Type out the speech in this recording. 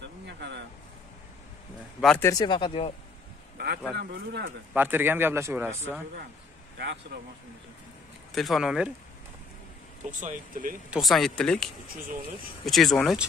Bunga qarab. Barterchi faqat yo? Barter ham bo'laveradi. Barterga ham gaplashaverasiz. Gaplashaveramiz. Yaxshiroq mashina bo'lsa. Telefon nomeri? 97lik. 97lik. 313. 313.